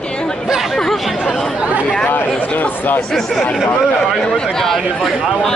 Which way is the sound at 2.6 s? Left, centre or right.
Left.